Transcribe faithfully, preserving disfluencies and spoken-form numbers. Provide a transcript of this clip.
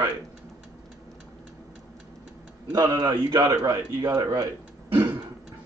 Right. No, no, no. You got it right. You got it right.